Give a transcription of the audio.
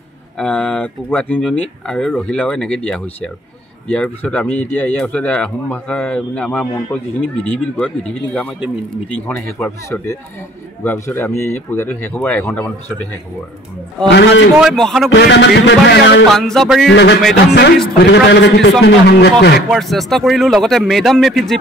কুকুৰা তিনিজনী আৰু ৰহিলাও এনেকৈ দিয়া হৈছে। আৰু দিয়াৰ পিছত আমি এতিয়া ইয়াৰ পিছতে আহোম ভাষাৰ মানে আমাৰ মন্ত্ৰ যিখিনি বিধি বুলি কয়, বিধিখিনি গাম। এতিয়া মিটিংখন শেষ হোৱাৰ পিছতে, গোৱাৰ পিছতে আমি পূজাটো শেষ হ'ব আৰু এঘণ্টামান পিছতে শেষ হ'ব আৰু। আজি মই মহানগৰীৰ বিৰুবাৰী আৰু পাঞ্জাবাৰীৰ মেডাম মেফি স্থলীৰ পৰা কিছু দৃশ্যাংশ আপোনালোকক দেখুওৱাৰ চেষ্টা কৰিলোঁ। লগতে মেডাম মেফিত যি